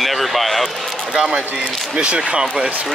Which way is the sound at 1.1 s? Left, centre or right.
Right.